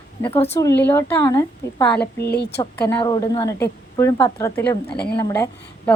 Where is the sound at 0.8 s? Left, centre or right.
Centre.